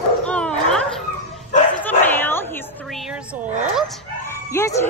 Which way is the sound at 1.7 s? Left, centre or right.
Centre.